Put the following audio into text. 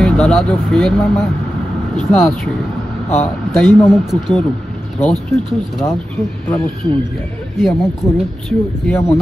Da rade u firmama, znači, a da imamo kulturu, prosvetu, zdravstvo, pravosuđe. Imamo korupciju, imamo.